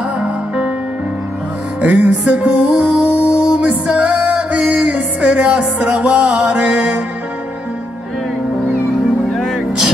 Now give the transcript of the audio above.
Însă cum să vinzi fereastra oare?